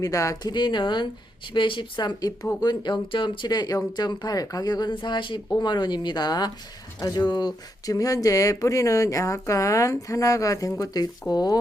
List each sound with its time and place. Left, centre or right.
0.0 s speech: left
0.5 s speech: left